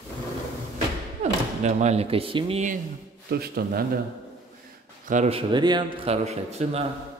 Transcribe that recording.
Для маленькой семьи то, что надо. Хороший вариант, хорошая цена.